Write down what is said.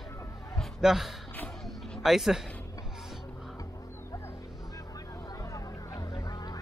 ഇതാ ഐസ്.